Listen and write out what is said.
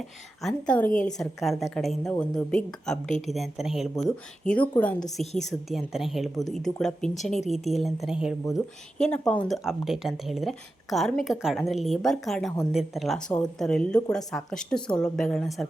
ಅಂಥವ್ರಿಗೆ ಇಲ್ಲಿ ಸರ್ಕಾರದ ಕಡೆಯಿಂದ ಒಂದು ಬಿಗ್ ಅಪ್ಡೇಟ್ ಇದೆ ಅಂತಲೇ ಹೇಳ್ಬೋದು. ಇದು ಕೂಡ ಒಂದು ಸಿಹಿ ಸುದ್ದಿ ಅಂತಲೇ ಹೇಳ್ಬೋದು. ಇದು ಕೂಡ ಪಿಂಚಣಿ ರೀತಿಯಲ್ಲಿ ಅಂತಲೇ ಹೇಳ್ಬೋದು. ಏನಪ್ಪ ಒಂದು ಅಪ್ಡೇಟ್ ಅಂತ ಹೇಳಿದರೆ, ಕಾರ್ಮಿಕ ಕಾರ್ಡ್ ಅಂದರೆ ಲೇಬರ್ ಕಾರ್ಡ್ನ ಹೊಂದಿರ್ತಾರಲ್ಲ, ಸೊ ಅಂಥವರೆಲ್ಲರೂ ಕೂಡ ಸಾಕಷ್ಟು ಸೌಲಭ್ಯಗಳನ್ನ.